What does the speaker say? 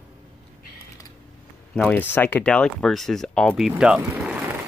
Now we have Psychedelic versus All Beefed Up.